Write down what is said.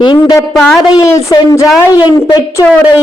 இந்த பாதையில் சென்றால் என் பெற்றோரை